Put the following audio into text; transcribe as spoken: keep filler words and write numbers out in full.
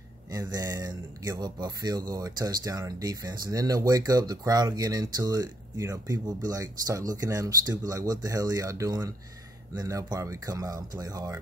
and then give up a field goal or touchdown on defense. And then they'll wake up, the crowd will get into it. You know, people will be like, start looking at them stupid, like, what the hell are y'all doing? And then they'll probably come out and play hard.